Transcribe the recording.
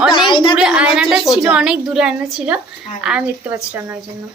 অনেক দূরে আয়নাটা ছিল, অনেক দূরে আয়না ছিল, আর আমি দেখতে পাচ্ছিলাম না ওই জন্য।